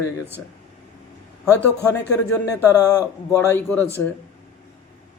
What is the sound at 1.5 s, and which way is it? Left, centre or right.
A man's voice, centre.